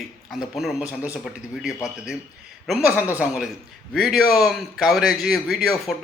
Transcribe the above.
அந்த பொண்ணு ரொம்ப சந்தோஷப்பட்டது. வீடியோ பார்த்தது ரொம்ப சந்தோஷம் அவங்களுக்கு. Video coverage, video photo.